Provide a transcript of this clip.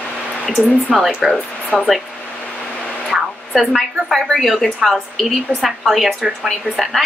It doesn't smell like rose. It smells like towel. It says microfiber yoga towels, 80% polyester, 20%